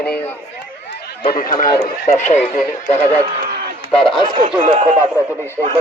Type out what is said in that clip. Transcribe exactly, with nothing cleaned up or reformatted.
তিনি মুদিখানার ব্যবসায়ী তিনি। দেখা যাক তার আজকের যে লক্ষ্য বার্তা তিনি সেই।